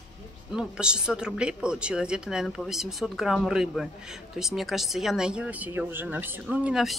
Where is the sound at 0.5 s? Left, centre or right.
Centre.